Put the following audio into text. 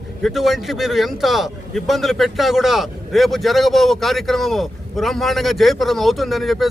ఎటువంటి మీరు ఎంత ఇబ్బందులు పెట్టినా కూడా రేపు జరగబో కార్యక్రమము బ్రహ్మాండంగా జయప్రదం అవుతుందని చెప్పేసి.